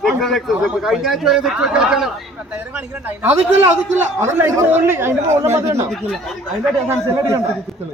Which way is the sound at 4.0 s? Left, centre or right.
Right.